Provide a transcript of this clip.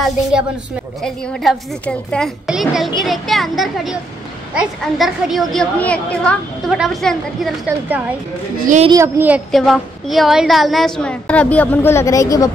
डाल देंगे अपन उसमें। चलिए फटाफट से चलते हैं, चलिए चल के देखते हैं। अंदर खड़ी हो गाइस, अंदर खड़ी होगी अपनी एक्टिवा, तो फटाफट से अंदर की तरफ चलते हैं। भाई ये रही अपनी एक्टिवा, ये ऑयल डालना है इसमें। और अभी अपन को लग रहा है कि।